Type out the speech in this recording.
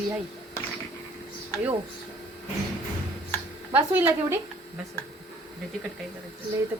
आई अयो, बस होईल ना तेवढी? बस, लय तिखट काय करायचं? लय तर.